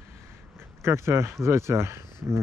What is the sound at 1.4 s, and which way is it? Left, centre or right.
Speech, right.